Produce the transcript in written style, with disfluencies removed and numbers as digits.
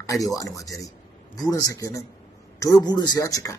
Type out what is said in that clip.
Arewa almajirai. Burinsa kenan. To yau burinsa ya cika.